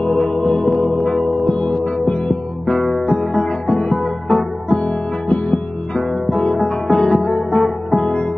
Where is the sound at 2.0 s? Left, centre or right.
Left.